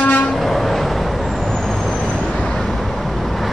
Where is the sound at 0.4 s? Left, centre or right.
Centre.